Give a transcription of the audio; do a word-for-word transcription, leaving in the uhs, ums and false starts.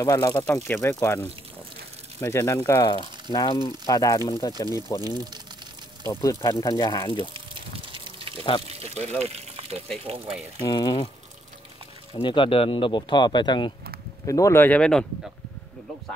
แต่ว่าเราก็ต้องเก็บไว้ก่อน ไม่เช่นนั้นก็น้ำบาดาลมันก็จะมีผล ต่อพืชพันธุ์ธัญญาหารอยู่ ครับ เปิดเราเปิดใส่โอ่งไว้ อืม อันนี้ก็เดินระบบท่อไปทาง ไปโน้นเลยใช่ไหมนนท์ ครับลงส